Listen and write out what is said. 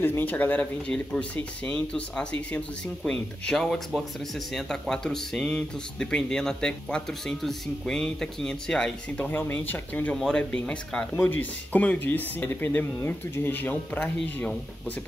Infelizmente a galera vende ele por 600 a 650. Já o Xbox 360 400, dependendo até 450, 500 reais. Então realmente aqui onde eu moro é bem mais caro. Como eu disse, vai depender muito de região para região. Você